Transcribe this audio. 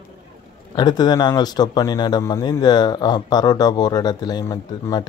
அடுத்தது நாங்கள் ஸ்டாப் பண்ணின இடம் வந்து இந்த பரோட்டா போகிற இடத்துலையும்.